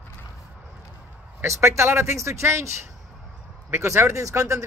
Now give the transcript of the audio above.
Expect a lot of things to change because everything's constantly.